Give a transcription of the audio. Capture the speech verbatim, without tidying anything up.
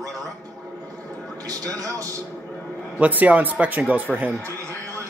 Runner-up, Ricky Stenhouse. Let's see how inspection goes for him.